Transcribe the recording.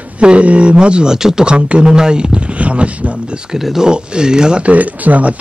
まずはちょっと関係のない話なんですけれど、やがてつながって。